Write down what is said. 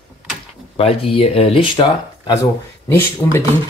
Weil die Lichter, also nicht unbedingt.